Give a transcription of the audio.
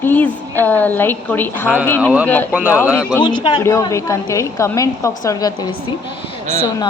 Please like ಕೊಡಿ. ಹಾಗೆ ಅವ ನಿಮ್ಗೆ ಯಾವ ಮಕ್ಕೊಂದವಲ್ಲ. ರೀತಿ ವಿಡಿಯೋ ಬೇಕಂತೇಳಿ ಕಮೆಂಟ್ ಬಾಕ್ಸ್ ಒಳಗೆ ತಿಳಿಸಿ. ಸೊ.